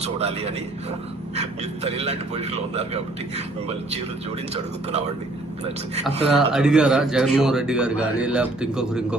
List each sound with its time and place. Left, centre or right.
0.0 s a man's voice: right
6.2 s a man's voice: centre